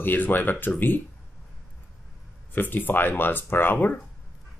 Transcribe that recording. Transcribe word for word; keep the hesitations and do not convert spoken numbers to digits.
Here's my vector V, fifty-five miles per hour.